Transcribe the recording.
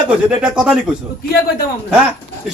কইছো, এটা কথা নি কইছো? তো কি কইতাম আমরা? হ্যাঁ।